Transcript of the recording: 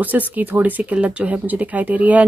की थोड़ी सी किल्लत जो है मुझे दिखाई दे रही है।